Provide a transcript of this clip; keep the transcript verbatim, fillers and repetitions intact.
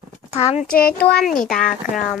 다음 주에 또 합니다. 그럼.